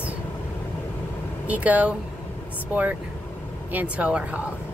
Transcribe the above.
Eco, Sport, and tow or haul.